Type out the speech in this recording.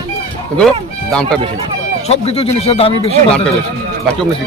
কিন্তু দামটা বেশি না। সব কিছু জিনিসের দামই বেশি। দামটা বেশি, বাকি অন্য।